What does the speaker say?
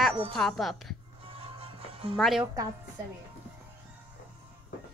That will pop up. Mario Kart 7.